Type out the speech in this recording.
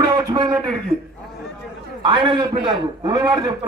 వచ్చిపోయినట్టు ఇడికి ఆయన చెప్పింది నాకు ఉన్నవాడు చెప్తున్నా.